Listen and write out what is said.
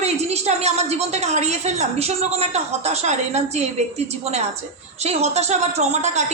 এই জিনিসটা আমি আমার জীবন থেকে হারিয়ে ফেললাম। ভীষণ রকম একটা হতাশার এনার্জি এই ব্যক্তির জীবনে আছে। সেই হতাশা বা ট্রমাটা কাটিয়ে।